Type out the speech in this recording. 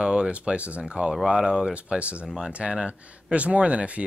There's places in Colorado, there's places in Montana. There's more than a few.